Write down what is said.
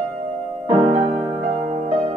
(no speech)